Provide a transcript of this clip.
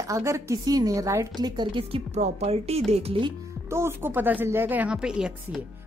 अगर किसी ने राइट क्लिक करके इसकी प्रॉपर्टी देख ली तो उसको पता चल जाएगा यहाँ पे exe है।